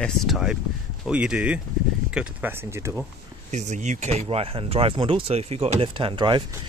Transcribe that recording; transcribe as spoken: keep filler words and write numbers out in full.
S-Type. All you do, go to the passenger door. This is a U K right-hand drive model, so if you've got a left-hand drive,